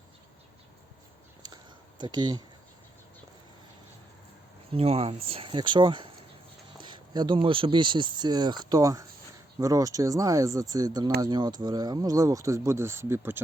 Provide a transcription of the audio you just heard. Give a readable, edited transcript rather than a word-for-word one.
Такий нюанс. Якщо, я думаю, що більшість, хто вирощує, знає за ці дренажні отвори, а можливо, хтось буде собі починати.